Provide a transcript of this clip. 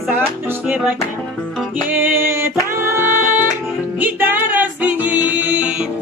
Завтрашнего дня. Где-то гитара звенит.